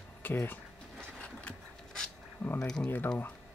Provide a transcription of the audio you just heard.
Ok, bên đây cũng vậy luôn.